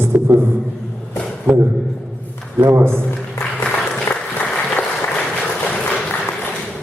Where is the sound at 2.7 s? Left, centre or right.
Right.